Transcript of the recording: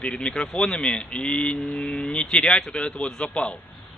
Перед микрофонами и не терять вот этот вот запал.